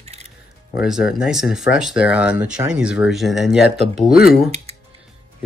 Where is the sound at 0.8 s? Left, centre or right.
Centre.